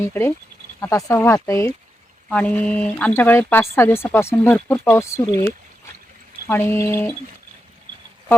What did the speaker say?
इकडे आता असं वाहत आहे आणि आमच्याकडे 5-6 दिवसापासून भरपूर पाऊस सुरू आहे आणि.